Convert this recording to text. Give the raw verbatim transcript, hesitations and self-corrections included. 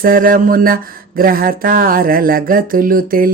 సరమున గ్రహతారల గతులు.